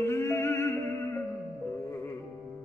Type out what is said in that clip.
Lille.